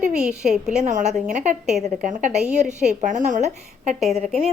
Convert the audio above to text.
ഒരു വി ഷേപ്പിൽ നമ്മളതിങ്ങനെ കട്ട് ചെയ്തെടുക്കുകയാണ് കേട്ടോ. ഈ ഒരു ഷേപ്പാണ് നമ്മൾ കട്ട് ചെയ്തെടുക്കുക. ഇനി.